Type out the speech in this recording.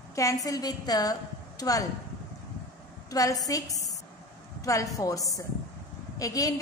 Cancel with 12. 12 6, 12 4s. Again.